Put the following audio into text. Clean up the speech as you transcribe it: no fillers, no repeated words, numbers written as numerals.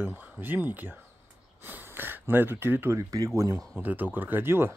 В зимнике. На эту территорию перегоним вот этого крокодила.